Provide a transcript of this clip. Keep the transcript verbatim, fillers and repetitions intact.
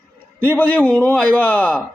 તે પછી હુણો આવ્યા.